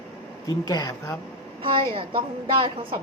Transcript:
กินแกบครับ ไพ่อะต้องได้ทั้งสำ